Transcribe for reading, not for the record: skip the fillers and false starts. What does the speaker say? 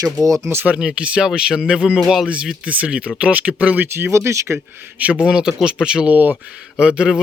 Або атмосферні якісь явища не вимивали звідти селітру. Трошки прилить її водичкою, щоб воно також почало деревину.